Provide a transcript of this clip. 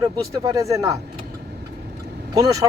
বুঝতে পারে যে না, কোনো।